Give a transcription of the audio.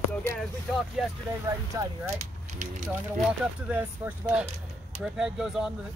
So again, as we talked yesterday, righty-tighty, right? So I'm gonna walk up to this. First of all, grip head goes on the